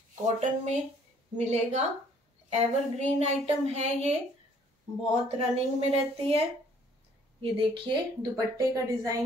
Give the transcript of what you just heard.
Cotton में मिलेगा। Evergreen item है ये, बहुत रनिंग में रहती है। ये देखिए दुपट्टे का डिजाइन।